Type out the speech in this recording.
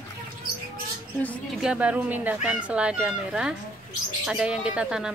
Terus juga baru memindahkan selada merah. Ada yang kita tanam.